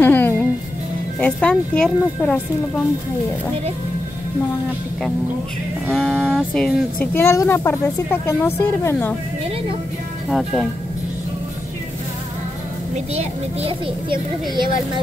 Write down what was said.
Están tiernos, pero así los vamos a llevar. Mire. No van a picar mucho. Ah, si tiene alguna partecita que no sirve, no. Mire, no. Ok. Mi tía sí, siempre se lleva el más.